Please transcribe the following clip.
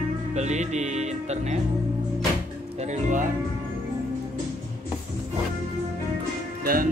Beli di internet dari luar. Dan